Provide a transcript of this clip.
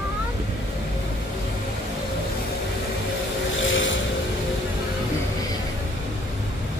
(no speech)